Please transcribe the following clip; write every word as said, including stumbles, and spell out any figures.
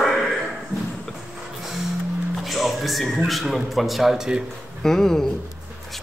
Auch ein bisschen Husten und Bronchialtee. Mm.